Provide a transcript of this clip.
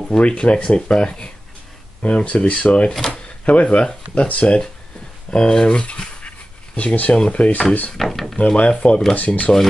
Reconnecting it back to this side. However, that said, as you can see on the pieces, I have fiberglass inside.